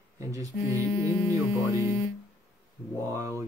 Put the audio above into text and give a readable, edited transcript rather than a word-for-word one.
And just be in your body while